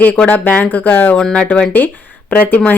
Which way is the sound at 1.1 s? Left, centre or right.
Centre.